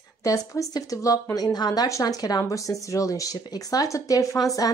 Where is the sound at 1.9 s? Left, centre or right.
Left.